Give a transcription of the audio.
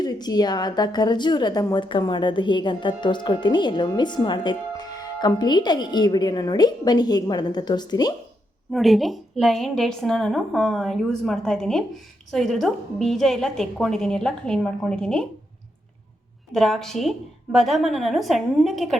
ರುಚಿಯಾದ ಖರ್ಜೂರದ ಮೋದಕ ಮಾಡೋದು ಹೇಗಂತ ತೋರಿಸ್ಕೊಡ್ತೀನಿ. ಎಲ್ಲೂ ಮಿಸ್ ಮಾಡದೆ ಕಂಪ್ಲೀಟಾಗಿ ಈ ವಿಡಿಯೋನ ನೋಡಿ. ಬನ್ನಿ, ಹೇಗೆ ಮಾಡೋದಂತ ತೋರಿಸ್ತೀನಿ. ನೋಡಿ, ಇಲ್ಲಿ ಲಯನ್ ಡೇಟ್ಸನ್ನ ನಾನು ಯೂಸ್ ಮಾಡ್ತಾಯಿದ್ದೀನಿ. ಸೊ ಇದ್ರದ್ದು ಬೀಜ ಎಲ್ಲ ತೆಕ್ಕೊಂಡಿದ್ದೀನಿ, ಎಲ್ಲ ಕ್ಲೀನ್ ಮಾಡ್ಕೊಂಡಿದ್ದೀನಿ. ದ್ರಾಕ್ಷಿ, ಬಾದಾಮನ್ನು ನಾನು ಸಣ್ಣಕ್ಕೆ ಕಟ್.